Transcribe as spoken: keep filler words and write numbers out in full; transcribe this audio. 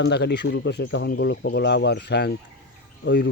কান্দাকাটি শুরু করছে, তখন গোলক পাগল আবার স্যাং ওই।